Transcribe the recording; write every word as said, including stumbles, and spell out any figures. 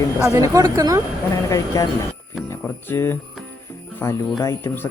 അതിന് കൊടുക്കുന്ന. ഞാനങ്ങനെ കഴിക്കാറില്ല. പിന്നെ കുറച്ച് ഫലൂഡ ഐറ്റംസ്.